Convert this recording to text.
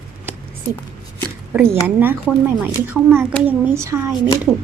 10 เหรียญนะ คนใหม่ ๆ ที่เข้ามาก็ยังไม่ใช่ไม่ถูก